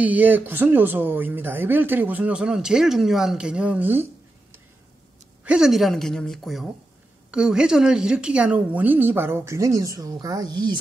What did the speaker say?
구성 요소입니다. AVL tree 구성 요소는 제일 중요한 개념이 회전이라는 개념이 있고요. 그 회전을 일으키게 하는 원인이 바로 균형인수가 2.